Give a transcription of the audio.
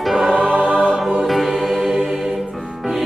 Пробудить.